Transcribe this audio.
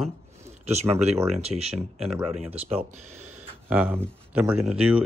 Just remember the orientation and the routing of this belt. Then we're going to do